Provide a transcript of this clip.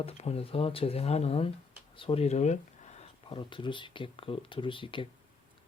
스마트폰에서 재생하는 소리를 바로 들을 수 있게.